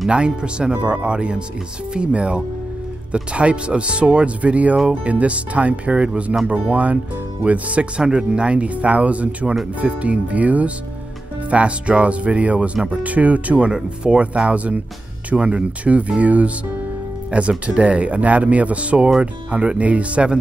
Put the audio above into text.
9% of our audience is female. The types of swords video in this time period was number one with 690,215 views. FastDraws video was number two, 204,202 views as of today. Anatomy of a Sword, 187.